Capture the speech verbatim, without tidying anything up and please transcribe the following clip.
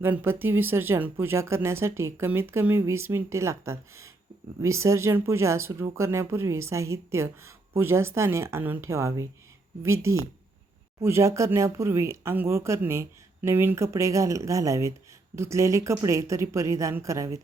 गणपती विसर्जन पूजा करण्यासाठी कमीत कमी वीस मिनिटे लागतात. विसर्जन पूजा सुरू करण्यापूर्वी साहित्य पूजास्थानी आणून ठेवावे. विधी. पूजा करण्यापूर्वी आंघोळ करणे, नवीन कपडे घाल घालावेत, धुतलेले कपडे तरी परिधान करावेत.